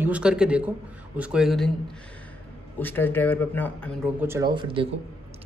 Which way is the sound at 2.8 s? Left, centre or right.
Centre.